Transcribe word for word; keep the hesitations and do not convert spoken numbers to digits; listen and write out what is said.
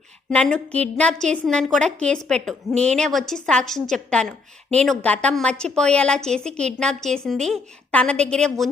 నన్ను కిడ్నాప్ చేసిందని కూడా కేసు పెట్టు, నేనే వచ్చి సాక్ష్యం చెప్తాను. నేను గతం మర్చిపోయేలా చేసి కిడ్నాప్ చేసింది తన దగ్గరే.